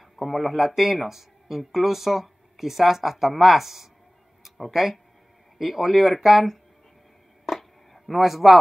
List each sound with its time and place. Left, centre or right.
0.2 s speech: centre
5.6 s speech: centre
7.4 s a sound: centre
8.2 s speech: centre